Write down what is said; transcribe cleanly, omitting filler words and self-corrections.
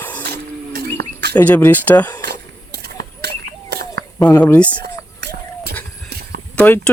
এই যে ব্রিজটা, ভাঙা ব্রিজ। তো একটু।